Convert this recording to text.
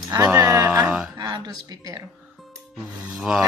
A adus piperul. Vai.